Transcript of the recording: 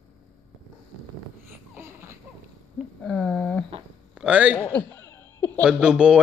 Hey, padu boy.